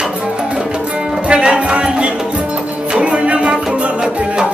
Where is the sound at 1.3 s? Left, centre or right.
Right.